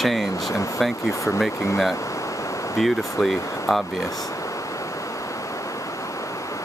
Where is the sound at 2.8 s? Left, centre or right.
Centre.